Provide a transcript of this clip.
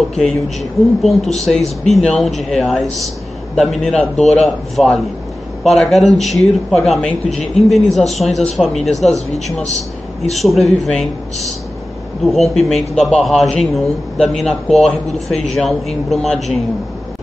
Bloqueio de 1,6 bilhão de reais da mineradora Vale, para garantir pagamento de indenizações às famílias das vítimas e sobreviventes do rompimento da barragem 1 da mina Córrego do Feijão, em Brumadinho.